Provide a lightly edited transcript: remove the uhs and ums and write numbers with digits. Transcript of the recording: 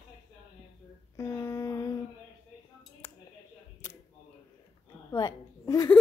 What?